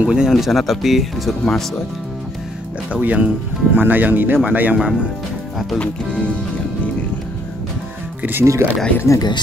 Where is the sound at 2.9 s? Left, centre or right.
Right.